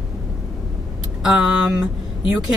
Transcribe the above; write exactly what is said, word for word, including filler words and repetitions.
Um, you can